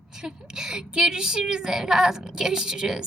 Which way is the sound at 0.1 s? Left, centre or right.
Centre.